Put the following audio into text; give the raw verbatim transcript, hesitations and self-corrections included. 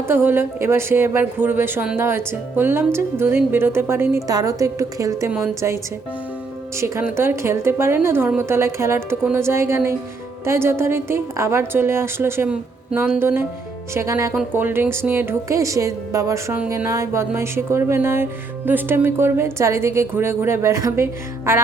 তো হলো, এবার সে এবার ঘুরবে, সন্ধ্যা হয়েছে। বললাম যে দুদিন বেরোতে পারিনি, তারও তো একটু খেলতে মন চাইছে। সেখানে তো আর খেলতে পারে না, ধর্মতলায় খেলার তো কোনো জায়গা নেই। তাই যথারীতি আবার চলে আসলো সে নন্দনে। সেখানে এখন কোল্ড ড্রিঙ্কস নিয়ে ঢুকে সে বাবার সঙ্গে নয় বদমাইশি করবে, নয় দুষ্টামি করবে, চারিদিকে ঘুরে ঘুরে বেড়াবে। আর।